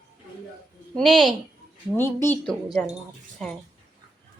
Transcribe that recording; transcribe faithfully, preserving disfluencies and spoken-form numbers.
নে, নিবি তো জানোয়ার। হ্যাঁ।